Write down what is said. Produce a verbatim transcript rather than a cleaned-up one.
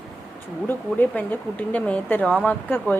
ചൂട് കൂടിയപ്പോൾ എന്റെ കുട്ടീന്റെ മേത്തെ രോമൊക്കെ.